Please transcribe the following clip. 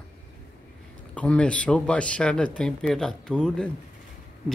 Começou a baixar a temperatura.